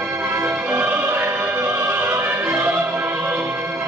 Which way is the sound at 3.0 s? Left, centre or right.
Right.